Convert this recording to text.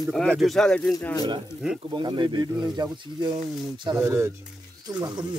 Tusala tuntana. Kubongo bedu nja kusinja sala.